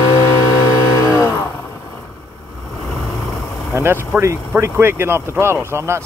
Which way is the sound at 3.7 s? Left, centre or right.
Right.